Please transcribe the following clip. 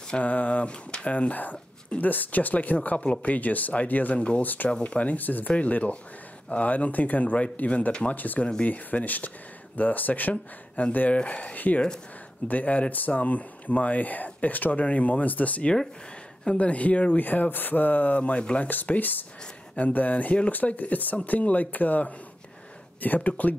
And this just like, you know, a couple of pages, ideas and goals, travel planning. So it's very little. I don't think you can write even that much. It's going to be finished, the section. And there here they added some my extraordinary moments this year. And then here we have my blank space. And then here looks like it's something like you have to click.